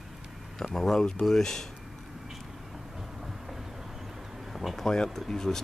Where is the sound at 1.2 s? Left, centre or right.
Centre.